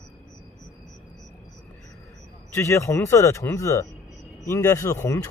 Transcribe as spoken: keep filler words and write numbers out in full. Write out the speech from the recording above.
这些红色的虫子应该是红虫。